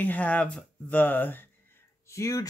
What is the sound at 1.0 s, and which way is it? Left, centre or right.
Speech, left.